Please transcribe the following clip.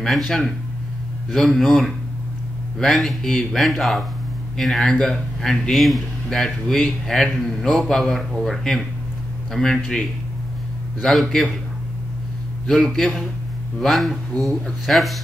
Mention Zunnun when he went off in anger and deemed that we had no power over him. Commentary. Zulkifl. Zulkifl, one who accepts